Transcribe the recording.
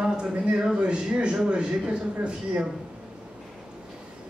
Mineralogia, Geologia e Petrografia.